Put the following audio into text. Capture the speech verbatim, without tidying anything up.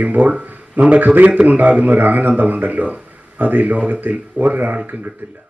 ചെയ്യുമ്പോൾ നമ്മുടെ ഹൃദയത്തിനുണ്ടാകുന്ന ഒരു ആനന്ദമുണ്ടല്ലോ, അത് ഈ ലോകത്തിൽ ഒരാൾക്കും കിട്ടില്ല.